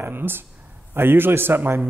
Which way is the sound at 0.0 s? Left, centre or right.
Right.